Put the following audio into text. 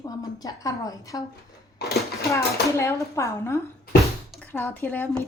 ว่ามันจะอร่อยเท่า คราวที่แล้วหรือเปล่าเนาะ คราวที่แล้วมี